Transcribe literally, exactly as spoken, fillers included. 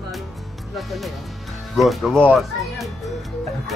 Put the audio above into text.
Je la connais, hein. Bon, ça va.